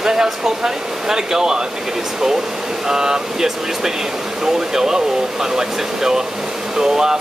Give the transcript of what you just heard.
Is that how it's called, honey? Matagoa, I think it is called. Yeah, so we've just been in northern Goa, or kind of like central Goa, for the last